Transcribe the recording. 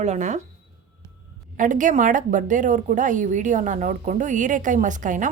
ಅಡುಗೆ ಮಾಡೋಕ್ಕೆ ಬರ್ದೇ ಇರೋರು ಕೂಡ ಈ ವಿಡಿಯೋನ ನೋಡಿಕೊಂಡು ಹೀರೆಕಾಯಿ ಮಸ್ಕಾಯಿನ.